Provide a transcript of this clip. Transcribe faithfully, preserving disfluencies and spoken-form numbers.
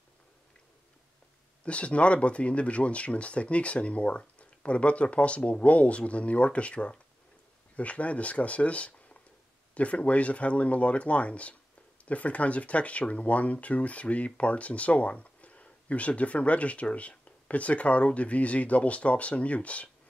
This is not about the individual instruments' techniques anymore, but about their possible roles within the orchestra. Koechlin discusses different ways of handling melodic lines, different kinds of texture in one, two, three parts, and so on, use of different registers, pizzicato, divisi, double stops, and mutes.